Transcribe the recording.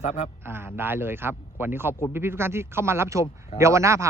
ทรัพย์ครับ ได้เลยครับ วันนี้ขอบคุณพี่ๆทุกท่านที่เข้ามารับชม ครับ เดี๋ยววันหน้าพา